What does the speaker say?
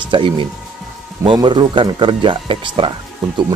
Cak Imin memerlukan kerja ekstra untuk.